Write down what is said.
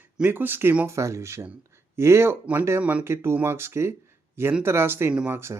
మీకు scheme of valuation ఏ అంటే మనకి 2 మార్క్స్కి ఎంత రాస్తే ఎన్ని మార్క్స్.